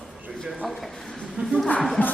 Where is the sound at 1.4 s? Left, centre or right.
Right.